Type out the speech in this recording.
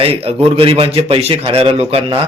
गोरगरिबांचे पैसे खाणाऱ्या लोकांना.